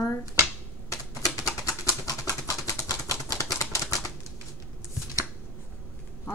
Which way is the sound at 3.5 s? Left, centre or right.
Left.